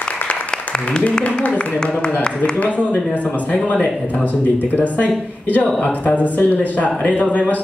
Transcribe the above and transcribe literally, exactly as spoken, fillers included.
イベントの方ですね、まだまだ続きますので、皆様最後まで楽しんでいってください。以上、アクターズスタジオでした。ありがとうございました。